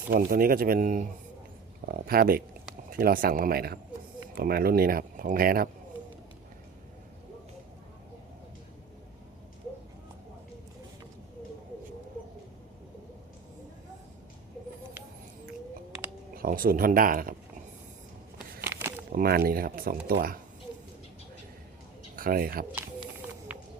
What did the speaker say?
ส่วนตัวนี้ก็จะเป็น ผ้าเบรกที่เราสั่งมาใหม่นะครับ ประมาณรุ่นนี้นะครับของแท้นะครับ ของศูนย์ฮอนด้านะครับ ประมาณนี้นะครับสองตัว เคยครับ